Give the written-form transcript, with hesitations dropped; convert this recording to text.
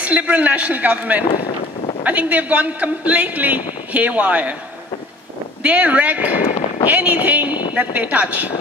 Liberal National Government, I think they've gone completely haywire. They wreck anything that they touch.